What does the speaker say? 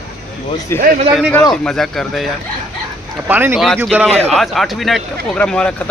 बहुत ही मजाक नहीं करो, मजाक कर दे यार। પાણી નીકળી ગયું ગળામાં। आज 8वीं नाइट का प्रोग्राम हमारा खत्म।